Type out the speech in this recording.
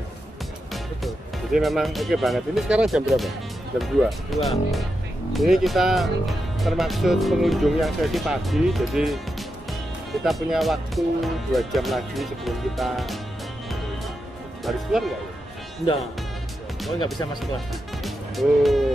Betul. Jadi memang oke banget. Ini sekarang jam berapa? Jam 2. 2. Ini kita termaksud pengunjung yang sesi pagi, jadi kita punya waktu 2 jam lagi sebelum kita harus keluar nggak ya? Enggak. Oh, nggak bisa masuk lagi. Oh.